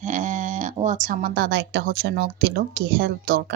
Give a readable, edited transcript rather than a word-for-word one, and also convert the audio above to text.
হ্যাঁ, ও আচ্ছা, আমার দাদা একটা হচ্ছে নক দিল, কি হেল্প দরকার।